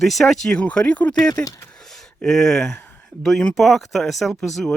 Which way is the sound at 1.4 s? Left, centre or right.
Left.